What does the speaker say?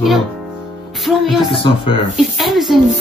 From your It's not fair. If everything.